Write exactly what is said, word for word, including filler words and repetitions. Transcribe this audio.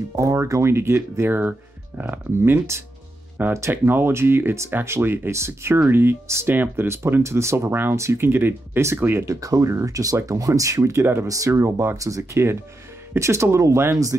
You are going to get their uh, mint uh, technology. It's actually a security stamp that is put into the silver round, so you can get a basically a decoder, just like the ones you would get out of a cereal box as a kid. It's just a little lens that